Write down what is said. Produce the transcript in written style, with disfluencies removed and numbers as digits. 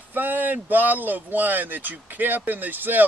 Fine bottle of wine that you kept in the cellar.